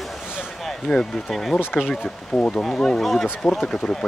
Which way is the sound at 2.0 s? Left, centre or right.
Centre.